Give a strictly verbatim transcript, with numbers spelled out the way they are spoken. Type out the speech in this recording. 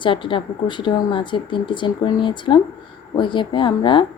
চারটি double crochet এবং মাঝে তিনটি চেন করে নিয়েছিলাম, ওই গ্যাপে আমরা।